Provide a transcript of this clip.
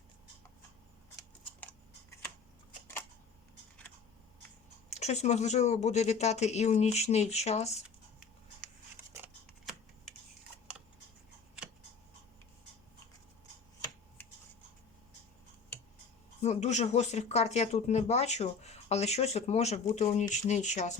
Щось, можливо, буде літати і у нічний час. Ну, дуже гострих карт я тут не бачу, але щось от може бути у нічний час.